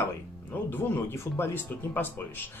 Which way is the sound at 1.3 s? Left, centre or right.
Left.